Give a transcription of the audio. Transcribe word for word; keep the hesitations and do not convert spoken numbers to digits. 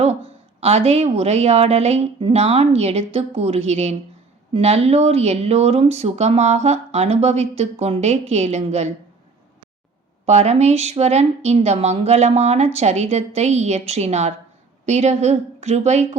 அதே உரையாடலை நான் எடுத்துக் கூறுகிறேன். நல்லோர் எல்லோரும் சுகமாக அனுபவித்துக் கொண்டே கேளுங்கள். பரமேஸ்வரன் இந்த மங்களமான சரிதத்தை இயற்றினார். பிறகு கிருபை.